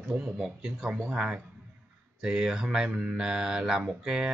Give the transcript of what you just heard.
4119042. Thì hôm nay mình làm một cái.